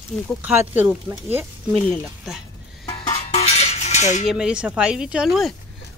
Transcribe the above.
इनको खाद के रूप में ये मिलने लगता है। तो ये मेरी सफाई भी चालू है।